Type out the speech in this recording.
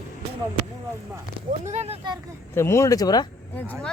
ஒண்ணுதான் தாத்தா இருக்கு. சரி, மூணு அடிச்சு போறா. சும்மா.